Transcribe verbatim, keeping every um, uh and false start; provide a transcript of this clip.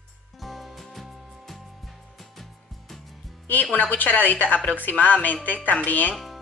Y una cucharadita aproximadamente también.